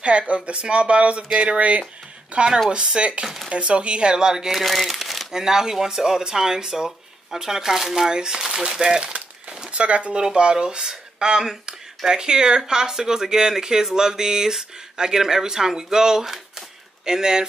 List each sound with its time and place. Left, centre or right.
0.3 s speech: right
4.6 s speech: centre
5.3 s speech: centre
9.7 s speech: right